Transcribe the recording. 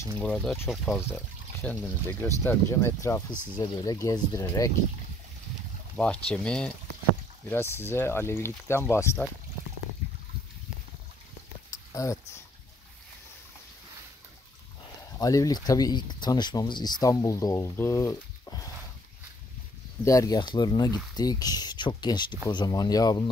Şimdi burada çok fazla kendimize göstermeyeceğim. Etrafı size böyle gezdirerek bahçemi biraz size Alevilikten bahseder. Evet. Alevilik tabii ilk tanışmamız İstanbul'da oldu. Dergahlarına gittik. Çok gençtik o zaman. Ya bunlar.